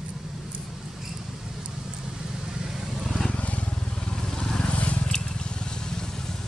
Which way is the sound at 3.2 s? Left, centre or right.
Left.